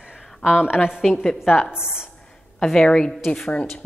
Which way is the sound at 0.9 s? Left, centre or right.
Centre.